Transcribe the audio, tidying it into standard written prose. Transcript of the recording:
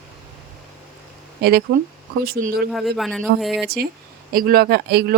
এ দেখুন, খুব সুন্দরভাবে বানানো হয়ে গেছে। এগুলো।